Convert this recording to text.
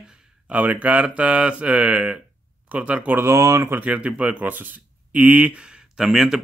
Abre cartas, cortar cordón, cualquier tipo de cosas. Y también te